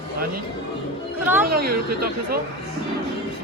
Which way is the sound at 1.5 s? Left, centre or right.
Right.